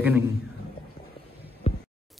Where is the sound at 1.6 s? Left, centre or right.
Centre.